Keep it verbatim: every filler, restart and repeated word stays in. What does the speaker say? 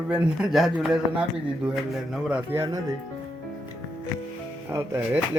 બેન જાજુ લેસન આપી દીધું એટલે નવરા થયા નથી આવતા એટલે.